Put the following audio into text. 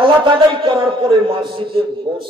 সালাত আদায় করার পরে মসজিদে।